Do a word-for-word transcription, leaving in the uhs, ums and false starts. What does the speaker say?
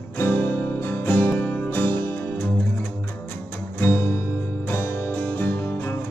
(no speech)